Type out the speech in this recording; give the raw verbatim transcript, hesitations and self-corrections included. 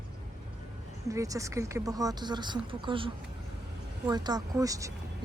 Дивіться, скільки багато, зараз вам покажу. Ой, так, кущ.